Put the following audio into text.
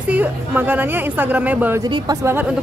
Sih makanannya instagramable, jadi pas banget untuk